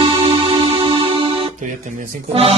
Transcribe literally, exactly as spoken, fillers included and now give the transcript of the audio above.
Todavía tenía cinco.